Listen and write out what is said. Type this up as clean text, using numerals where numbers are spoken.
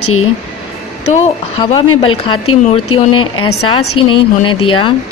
तो हवा में बलखाती मूर्तियों ने एहसास ही नहीं होने दिया।